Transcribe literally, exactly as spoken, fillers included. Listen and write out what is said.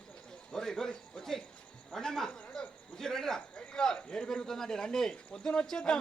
డోరీ డోరీ వచ్చి రండమ్మా, వచ్చి రండి రా. ఏడు పెరుగుతుందండి, రండి. పొద్దున వచ్చేద్దాం.